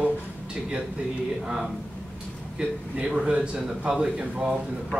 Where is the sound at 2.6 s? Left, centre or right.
Centre.